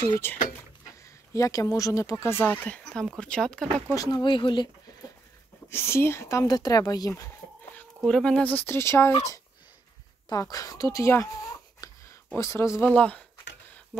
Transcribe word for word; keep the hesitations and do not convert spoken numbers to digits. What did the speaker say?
Як я можу не показати? Там курчатка також на вигулі. Всі там, де треба їм. Кури мене зустрічають. Так, тут я ось розвела.